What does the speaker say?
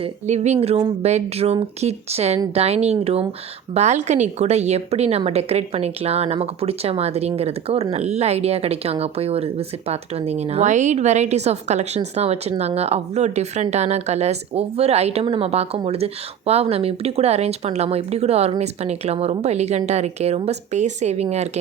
Living room, bedroom, kitchen, dining room, balcony கூட எப்படி நம்ம டெக்கரேட் பண்ணிக்கலாம் நமக்கு பிடிச்ச மாதிரிங்கிறதுக்கு ஒரு நல்ல ஐடியா கிடைக்கும். அங்கே போய் ஒரு விசிட் பார்த்துட்டு வந்தீங்கன்னா. White varieties of collections தான் வச்சுருந்தாங்க. அவ்வளோ டிஃப்ரெண்ட்டான கலர்ஸ். ஒவ்வொரு ஐட்டமும் நம்ம பார்க்கும் பொழுது வாவ், நம்ம இப்படி கூட அரேஞ்ச் பண்ணலாமோ, இப்படி கூட ஆர்கனைஸ் பண்ணிக்கலாமோ, ரொம்ப எலிகண்ட்டாக இருக்கே, ரொம்ப ஸ்பேஸ் சேவிங்காக இருக்கே.